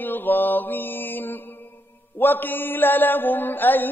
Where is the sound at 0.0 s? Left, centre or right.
Left.